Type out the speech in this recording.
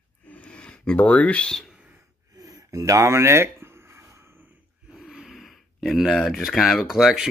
Bruce and Dominic. And just kind of a collection.